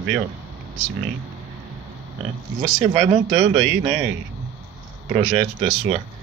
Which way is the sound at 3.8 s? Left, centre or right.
Centre.